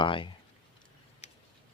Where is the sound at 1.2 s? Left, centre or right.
Left.